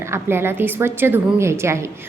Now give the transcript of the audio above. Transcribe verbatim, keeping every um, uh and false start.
आपल्याला ती स्वच्छ धुवून घ्यायची आहे.